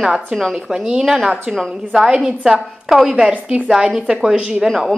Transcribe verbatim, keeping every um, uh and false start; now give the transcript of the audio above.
Nacionalnih manjina, nacionalnih zajednica, kao i verskih zajednica koje žive na ovom.